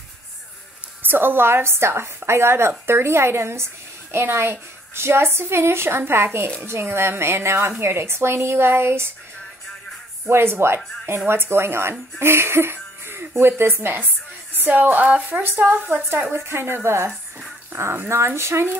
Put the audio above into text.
So a lot of stuff. I got about 30 items, and I just finished unpackaging them, and now I'm here to explain to you guys what is what and what's going on with this mess. So first off, let's start with kind of a non-shiny.